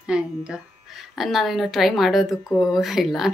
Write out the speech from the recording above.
And ನಾನಿನ್ನು try ಮಾಡೋದಕ್ಕೂ ಇಲ್ಲ.